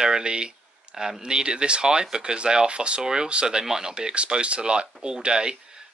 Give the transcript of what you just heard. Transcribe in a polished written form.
Need it this high because they are fossorial, so they might not be exposed to light all day.